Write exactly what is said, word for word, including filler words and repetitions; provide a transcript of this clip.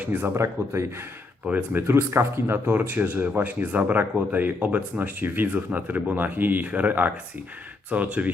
Zabrakło tej, powiedzmy, truskawki na torcie, że właśnie zabrakło tej obecności widzów na trybunach i ich reakcji, co oczywiście